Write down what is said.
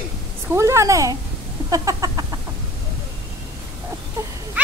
School जाना है।